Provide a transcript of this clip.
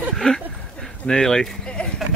Nearly.